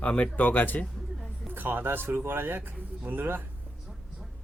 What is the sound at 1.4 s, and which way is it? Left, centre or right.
Speech, right.